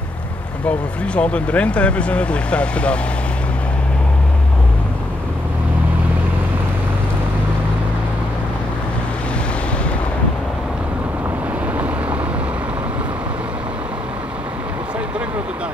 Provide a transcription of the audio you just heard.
En boven Friesland en Drenthe hebben ze het licht uitgedaan. Het wordt steeds drukker op de dijk.